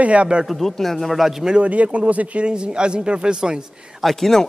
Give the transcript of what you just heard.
Reaberto o duto, né? Na verdade, melhoria é quando você tira as imperfeições. Aqui não.